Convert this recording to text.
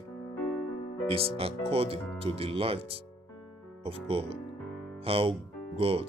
Is according to the light of God, how God